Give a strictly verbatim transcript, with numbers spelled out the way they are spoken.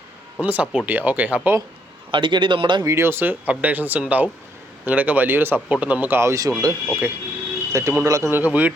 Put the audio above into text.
ഒന്ന് സപ്പോർട്ട് ചെയ്യുക. ഓക്കെ, അപ്പോൾ അടിക്കടി നമ്മുടെ വീഡിയോസ് അപ്ഡേഷൻസ് ഉണ്ടാവും. നിങ്ങളുടെയൊക്കെ വലിയൊരു സപ്പോർട്ട് നമുക്ക് ആവശ്യമുണ്ട്. ഓക്കെ, സെറ്റ് മുണ്ടുകളൊക്കെ നിങ്ങൾക്ക് വീട്ടിൽ.